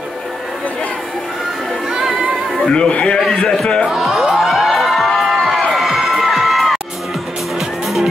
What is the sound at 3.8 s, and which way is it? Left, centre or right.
Speech, centre.